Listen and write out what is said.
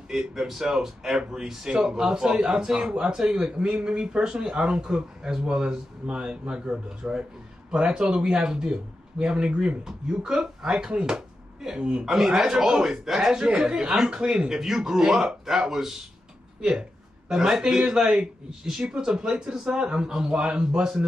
it themselves every single So I'll tell you, like me personally, I don't cook as well as my girl does, right? But I told her we have a deal. We have an agreement. You cook, I clean. Yeah. I mean, that's always as you're cooking, I'm cleaning. If you grew up, that was yeah. Like my thing is like, if she puts a plate to the side, I'm busting.